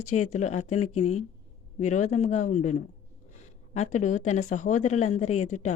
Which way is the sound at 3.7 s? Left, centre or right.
Left.